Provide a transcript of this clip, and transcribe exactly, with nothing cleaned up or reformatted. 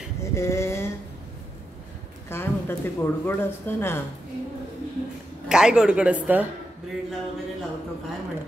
हे काय म्हणतात ते गोड गोड असतं ना. काय गोड गोड असतं? ब्रेडला वगैरे लावतो, काय म्हणतात?